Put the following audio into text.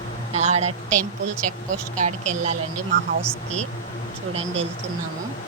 ఆడ temple check post కాడికి వెళ్ళాలండి మా హౌస్కి. చూడండి వెళ్తున్నాము.